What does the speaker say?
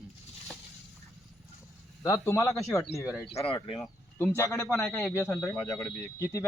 दादा, तुम्हाला कशी वाटली व्हेरायटी? छान वाटली ना. तुमच्याकडे पण आहे का ABS 100? माझ्याकडे बी एक. किती?